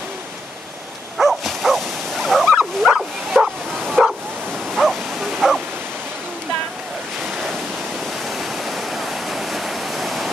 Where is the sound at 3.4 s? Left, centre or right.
Centre.